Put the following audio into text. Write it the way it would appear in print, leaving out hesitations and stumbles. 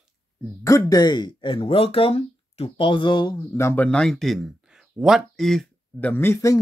Good day and welcome to puzzle number 19. What is the missing